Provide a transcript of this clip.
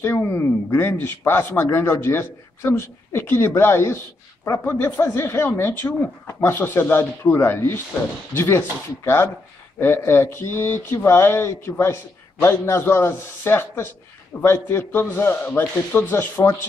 Tem um grande espaço, uma grande audiência. Precisamos equilibrar isso para poder fazer realmente uma sociedade pluralista, diversificada, que vai nas horas certas, vai ter todas as fontes.